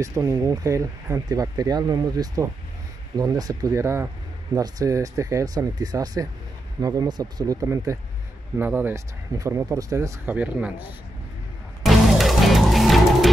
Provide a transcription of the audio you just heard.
Visto ningún gel antibacterial, no hemos visto dónde se pudiera darse este gel, sanitizarse. No vemos absolutamente nada de esto. Informó para ustedes Javier Hernández.